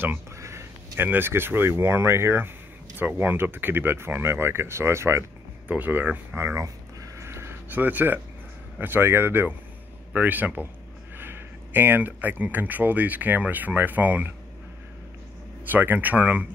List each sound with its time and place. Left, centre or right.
0.4 s a sound: right
1.0 s speech: right
5.7 s speech: right
7.2 s a sound: right
8.7 s speech: right
15.7 s speech: right